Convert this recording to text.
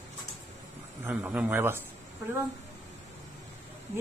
No, no me muevas. Perdón.